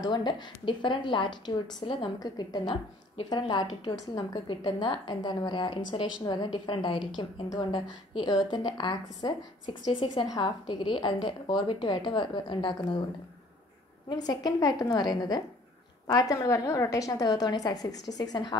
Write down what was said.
അതുകൊണ്ട് ഡിഫറെൻറ്റ് ലാറ്റിറ്റ്യൂഡ്സിൽ നമുക്ക് കിട്ടുന്ന എന്താണ് പറയുക, ഇൻസൊലേഷൻ എന്ന് പറയുന്നത് ഡിഫറെന്റ് ആയിരിക്കും. എന്തുകൊണ്ട്? ഈ എർത്തിന്റെ ആക്സിസ് 66.5 ഡിഗ്രി അതിന്റെ ഓർബിറ്റുമായിട്ട് ഉണ്ടാക്കുന്നതുകൊണ്ട്. ഇനി സെക്കൻഡ് ഫാക്ടർ എന്ന് പറയുന്നത്, ആദ്യത്തെ നമ്മൾ പറഞ്ഞു rotation of the earth on its 66.5.